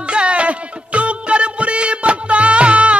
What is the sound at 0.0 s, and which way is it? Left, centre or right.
Music, right.